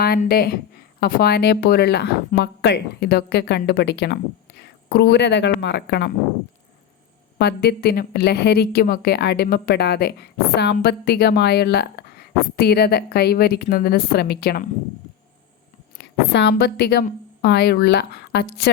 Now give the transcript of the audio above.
അഫാനെ പോലുള്ള മക്കൾ ഇതൊക്കെ കണ്ടുപഠിക്കണം. ക്രൂരതകൾ മറക്കണം. മദ്യത്തിനും ലഹരിക്കുമൊക്കെ അടിമപ്പെടാതെ സാമ്പത്തികമായുള്ള സ്ഥിരത കൈവരിക്കുന്നതിന് ശ്രമിക്കണം. സാമ്പത്തികമായുള്ള.